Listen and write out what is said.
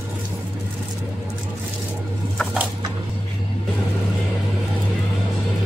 (no speech)